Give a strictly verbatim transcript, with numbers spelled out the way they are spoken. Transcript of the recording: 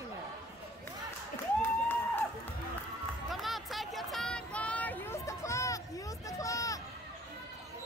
Come on, take your time, guard. Use the clock. Use the clock.